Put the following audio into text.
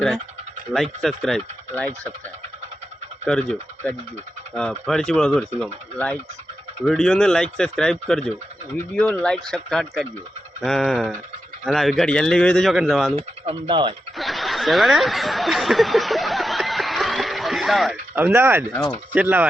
Like, subscribe. Like, subscribe કરજો. કરજો. હા, ફરીથી બોલો જોરથી આમ. લાઈક. વિડીયોને લાઈક, સબસ્ક્રાઇબ કરજો. Video like, subscribe કરજો. હા, અને આવી ઘડિયાળ લેવી હોય તો ચોકન જવાનું? અમદાવાદ. ચોકન? અમદાવાદ. અમદાવાદ. હા. કેટલા?